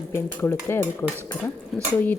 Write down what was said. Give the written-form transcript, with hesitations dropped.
ಬೆಂದ್ಕೊಳ್ಳುತ್ತೆ, ಅದಕ್ಕೋಸ್ಕರ. ಸೊ ಈ.